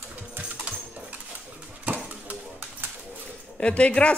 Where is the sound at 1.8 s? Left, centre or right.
Right.